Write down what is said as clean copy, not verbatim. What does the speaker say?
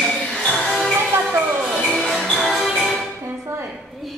はい、カット。天才。